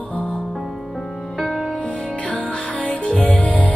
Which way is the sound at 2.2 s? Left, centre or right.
Left.